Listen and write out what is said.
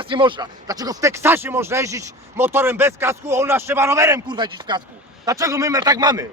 nie można? Dlaczego w Teksasie można jeździć motorem bez kasku, a u nas trzeba rowerem, kurwa, jeździć w kasku? Dlaczego my tak mamy?